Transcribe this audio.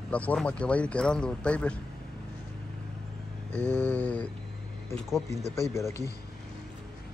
La forma que va a ir quedando el paver. El coping de paver aquí.